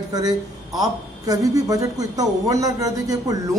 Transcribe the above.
करें। आप कभी भी बजट को इतना ओवर ना कर दें कि आपको लोन।